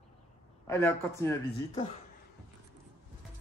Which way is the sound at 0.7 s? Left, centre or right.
Centre.